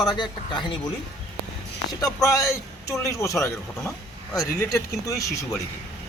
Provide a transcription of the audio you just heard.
তার আগে একটা কাহিনী বলি, সেটা প্রায় 40 বছর আগের ঘটনা, রিলেটেড কিন্তু এই শিশু বাড়িতে।